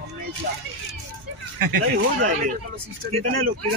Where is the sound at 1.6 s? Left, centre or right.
Right.